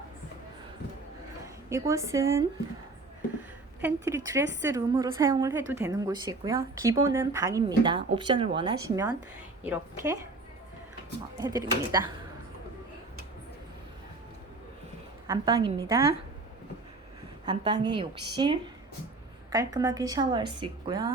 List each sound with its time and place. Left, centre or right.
1.7 s a woman's voice: centre
3.8 s a woman's voice: centre
11.3 s a woman's voice: centre
15.3 s a woman's voice: centre
17.4 s a woman's voice: centre